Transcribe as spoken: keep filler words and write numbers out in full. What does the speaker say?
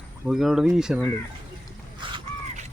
നോക്കി, അവിടെ വീശണുണ്ട്.